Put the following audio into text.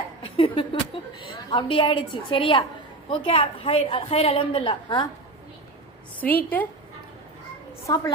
அப்படி ஆயிடுச்சு. சரியா? ஓகே, ஹைர் ஹைர், அல்ஹம்துலில்லாஹ். ஆ, ஸ்வீட்டு சாப்பிடலாம்.